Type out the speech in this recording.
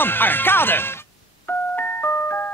Arcade.